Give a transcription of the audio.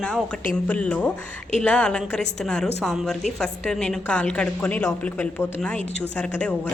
ఒక టెంపుల్లో ఇలా అలంకరిస్తున్నారు స్వామివారిది. ఫస్ట్ నేను కాలు కడుక్కొని లోపలికి వెళ్ళిపోతున్నా. ఇది చూసారు కదా.